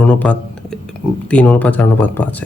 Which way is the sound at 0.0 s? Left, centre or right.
Centre.